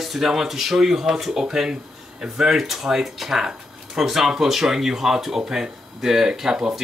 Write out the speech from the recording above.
Today I want to show you how to open a very tight cap. For example, showing you how to open the cap of